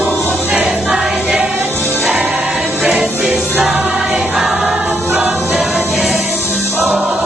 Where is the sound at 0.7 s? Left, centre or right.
Centre.